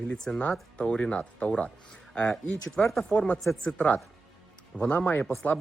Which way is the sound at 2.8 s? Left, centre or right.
Left.